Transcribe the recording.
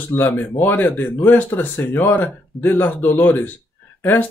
La memoria de Nuestra Señora de las Dolores.